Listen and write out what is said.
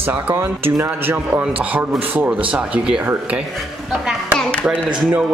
Sock on. Do not jump on a hardwood floor with a sock. You get hurt, okay? Okay. Right, and there's no